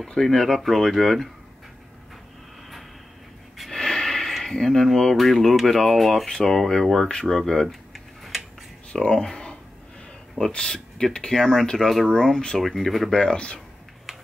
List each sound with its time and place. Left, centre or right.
0.1 s speech: centre
3.5 s speech: centre
7.6 s tick-tock: centre
9.0 s speech: centre
10.6 s speech: centre
13.1 s speech: centre